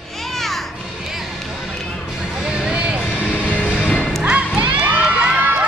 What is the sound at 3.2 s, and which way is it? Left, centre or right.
Music, left.